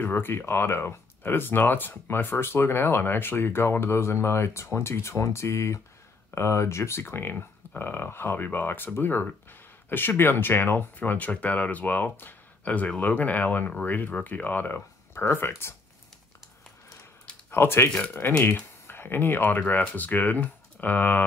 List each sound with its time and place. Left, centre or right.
0.0 s speech: left
17.5 s speech: left
17.9 s speech: centre
18.4 s speech: left